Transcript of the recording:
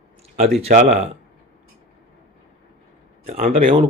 అది చాలా అందరూ.